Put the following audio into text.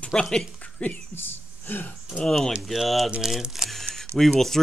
Brian Greaves. Oh my God, man. We will throw.